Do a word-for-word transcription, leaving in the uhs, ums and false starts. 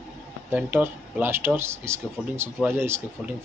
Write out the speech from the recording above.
Painter, blasters, scaffolding supervisor, scaffolding.